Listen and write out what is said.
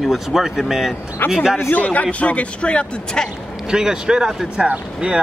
You, it's worth it, man. I'm from New York. I drink it straight out the tap. Drink it straight out the tap. Yeah.